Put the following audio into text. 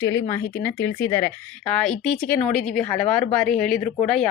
ಮಾಹಿತಿನ ತಿಳಿಸಿದ್ದಾರೆ. ಇತ್ತೀಚೆಗೆ ನೋಡಿದ್ದೀವಿ, ಹಲವಾರು ಬಾರಿ ಹೇಳಿದ್ರು ಕೂಡ.